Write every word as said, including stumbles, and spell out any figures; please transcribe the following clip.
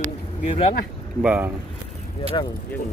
វារឹងណា បាទ វារឹងយើង។